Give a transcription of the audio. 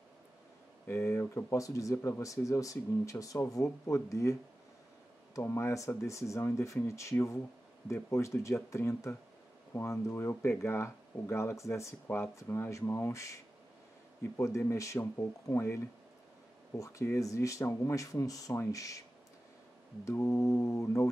O que eu posso dizer para vocês é o seguinte: eu só vou poder tomar essa decisão em definitivo depois do dia 30, quando eu pegar o Galaxy S4 nas mãos e poder mexer um pouco com ele, porque existem algumas funções do Note.